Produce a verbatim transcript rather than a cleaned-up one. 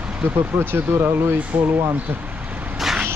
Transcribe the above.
După procedura lui poluantă.